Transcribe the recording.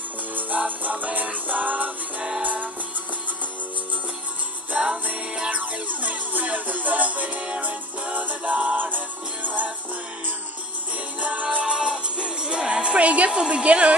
Pretty good for beginners.